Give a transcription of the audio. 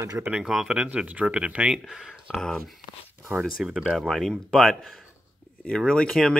Dripping in confidence, it's dripping in paint. Hard to see with the bad lighting, but you really can't.